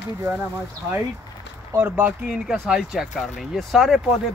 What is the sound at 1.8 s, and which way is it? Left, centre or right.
Speech, right.